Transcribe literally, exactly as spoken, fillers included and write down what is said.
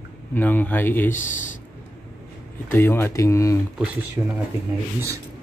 Ng Hiace. Ito yung ating posisyon ng ating Hiace.